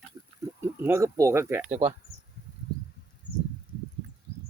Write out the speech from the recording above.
หัวคือโปกคักแท้ จักว่า